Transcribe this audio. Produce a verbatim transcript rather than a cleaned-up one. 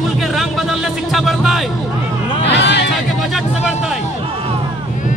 School के रंग बदलने शिक्षा बढ़ता है, शिक्षा के बजट से बढ़ता है।